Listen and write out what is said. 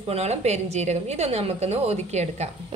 സ്പൂണോളം പെരുംജീരകം. ഇതൊന്ന് നമുക്കൊന്ന് ഒതുക്കിയെടുക്കാം.